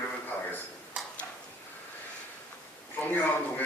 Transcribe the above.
다하겠습니다. 존경하는 동료.